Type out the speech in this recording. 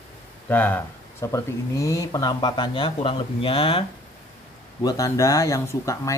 Dah, seperti ini penampakannya kurang lebihnya. Buat Anda yang suka main.